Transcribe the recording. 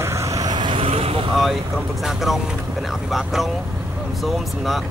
ជំនួសមុខឲ្យក្រុមប្រឹក្សាក្រុងគណៈអភិបាលក្រុងខ្ញុំសូមសំណើ។